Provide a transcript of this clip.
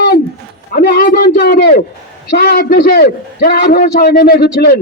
আমি আহ্বান জানাবো সারা দেশে যারা 18 সালে নেমে এসেছিলেন।